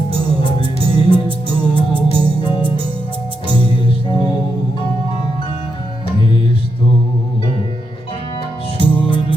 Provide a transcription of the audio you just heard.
Nisto, Nisto, Nisto.